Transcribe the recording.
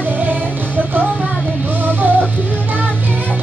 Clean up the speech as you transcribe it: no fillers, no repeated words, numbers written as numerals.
どこまでも僕だけ。